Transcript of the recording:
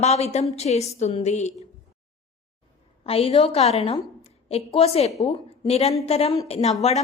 ప్రభావితం చేస్తుంది. ఐదో కారణం, ఎక్కువసేపు నిరంతరం నవ్వడం.